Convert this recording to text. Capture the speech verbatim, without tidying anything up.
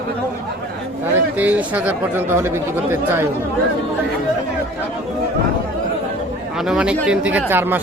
সাড়ে তেইশ হাজার পর্যন্ত হলে বিক্রি করতে চাই উনি। আনুমানিক তিন থেকে চার মাস।